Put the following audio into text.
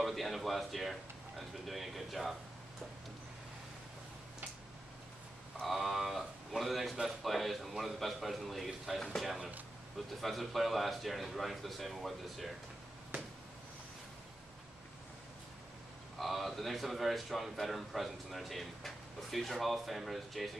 At the end of last year and has been doing a good job. One of the Knicks' best players and one of the best players in the league is Tyson Chandler, who was defensive player last year and is running for the same award this year. The Knicks have a very strong veteran presence on their team, with future Hall of Famers Jason